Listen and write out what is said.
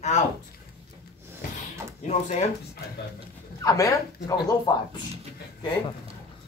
Out. You know what I'm saying? Yeah, man. It's called a low five. Okay?